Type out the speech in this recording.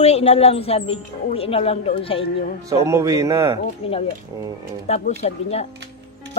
Uwi na lang, sabi, uwi na lang doon sa inyo. So umuwi na. Oo, pinawi. Oo. Tapos sabi niya,